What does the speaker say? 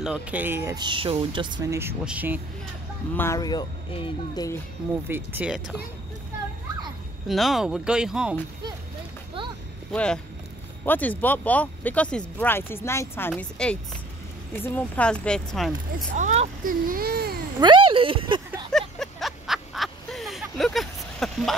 KF show. Just finished watching Mario in the movie theater. No, we're going home. Where? What is Bobo? Because it's bright. It's night time. It's 8. It's even past bedtime. It's afternoon. Really? Look at